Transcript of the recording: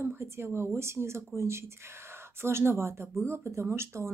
Хотела осенью закончить. Сложновато было, потому что он